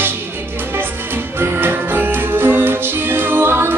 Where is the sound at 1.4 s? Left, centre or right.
Right.